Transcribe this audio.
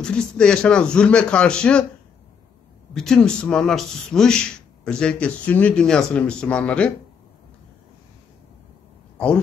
Filistin'de yaşanan zulme karşı bütün Müslümanlar susmuş. Özellikle Sünni dünyasının Müslümanları. Avrupa.